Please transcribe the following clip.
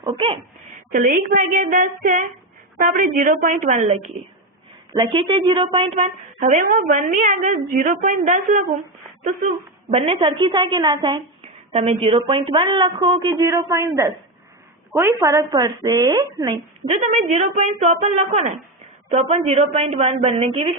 Okay, ચલો, 1/10 છે તો આપણે 0.1 લખીએ. લખીએ છીએ 0.1. હવે હું 1ની આગળ 0.10 લખું તો શું બંને સરખી થાય કે ના થાય? તમે 0.1 લખો કે 0.10, કોઈ ફરક પડશે નહીં. જો તમે 0.100 પણ લખો ને તો પણ 0.1 બંને કેવી?